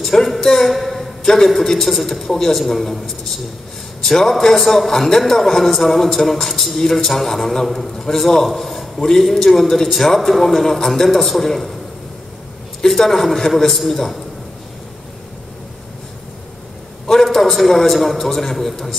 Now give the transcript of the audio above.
절대 벽에 부딪혔을 때 포기하지 말라고 했듯이 저 앞에서 안 된다고 하는 사람은 저는 같이 일을 잘 안 하려고 합니다. 그래서 우리 임직원들이 제 앞에 오면은 안 된다 소리를 안 합니다. 일단은 한번 해보겠습니다. 어렵다고 생각하지만 도전해보겠다.